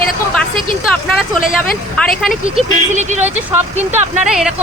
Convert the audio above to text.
এরকম বাসে কিন্তু আপনারা চলে যাবেন। আর এখানে কি কি ফেসিলিটি রয়েছে সব কিন্তু আপনারা এরকম।